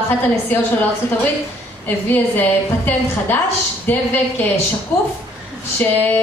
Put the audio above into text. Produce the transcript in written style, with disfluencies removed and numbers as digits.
באחת הנסיעות שלו לארצות הברית הביא איזה פטנט חדש, דבק שקוף.